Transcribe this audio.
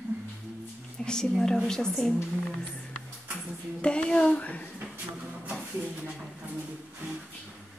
Meg sima rózsaszín. De jó! Maga a fény lehet, amit.